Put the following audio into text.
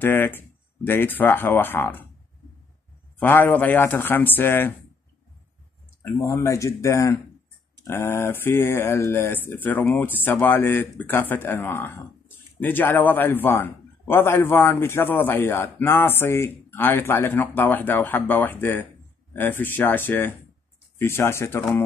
دا يدفع هواء حار. فهاي الوضعيات الخمسة المهمة جدا في ريموت السبالت بكافة أنواعها. نجي على وضع ال fan. وضع ال fan بثلاث وضعيات: ناصي، هاي يطلع لك نقطة واحدة أو حبة واحدة في الشاشة، في شاشة الريموت.